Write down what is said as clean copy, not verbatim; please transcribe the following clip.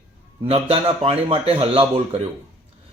નર્મદાના પાણી માટે હલ્લાબોલ કર્યો.